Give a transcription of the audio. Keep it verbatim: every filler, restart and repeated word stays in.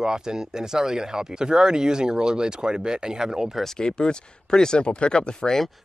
Often, then it's not really gonna help you. So if you're already using your rollerblades quite a bit and you have an old pair of skate boots, pretty simple. Pick up the frame,